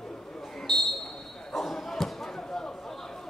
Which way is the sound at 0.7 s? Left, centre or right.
Centre.